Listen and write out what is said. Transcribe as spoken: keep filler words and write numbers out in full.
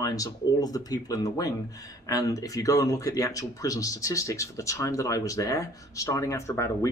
Minds of all of the people in the wing. And if you go and look at the actual prison statistics for the time that I was there, starting after about a week.